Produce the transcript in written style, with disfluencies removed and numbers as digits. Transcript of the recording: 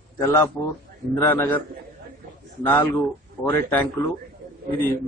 Tellapur, Indiranagar 4 over head ట్యాంకులు. ఇది.